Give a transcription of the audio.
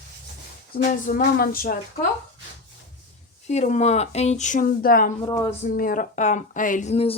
Знизу на манжетках. Фірма H&M, розмір ML. Знизу.